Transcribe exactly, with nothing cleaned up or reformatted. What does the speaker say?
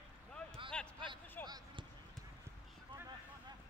No. Pads, pads, push on.